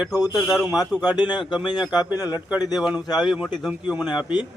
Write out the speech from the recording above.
હેઠો ઉતર, તારું માથું કાઢીને ગમે ત્યાં કાપીને લટકાડી દેવાનું છે. આવી મોટી ધમકીઓ મને આપી.